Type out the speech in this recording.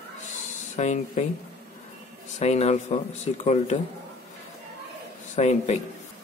Sin pi sin alpha is equal to sin pi.